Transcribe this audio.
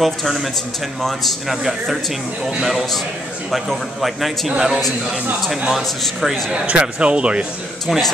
12 tournaments in 10 months, and I've got 13 gold medals, like over 19 medals in 10 months. It's crazy. Travis, how old are you? 27.